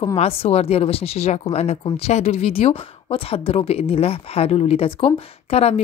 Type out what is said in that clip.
مع الصور ديالو باش نشجعكم انكم تشاهدوا الفيديو وتحضروا بإذن الله بحالو لوليداتكم. كراميل.